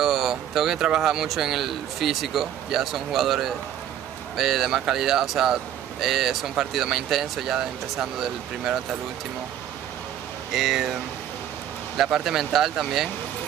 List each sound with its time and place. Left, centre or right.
0.0 s speech: centre
10.5 s speech: centre
12.0 s speech: centre